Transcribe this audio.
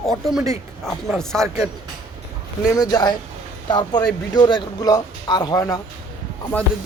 Automatic আপনার circuit নেমে যায়, তারপরে ভিডিও রেকর্ডগুলো আর হয় না। আমাদের।